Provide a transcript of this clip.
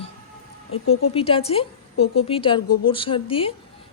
ওই কোকোপিট আছে, কোকোপিট আর গোবর সার দিয়ে।